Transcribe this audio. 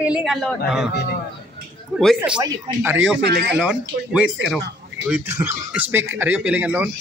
Feeling alone? Wait, are you feeling alone? Wait, karo. Wait. Speak, are you feeling alone?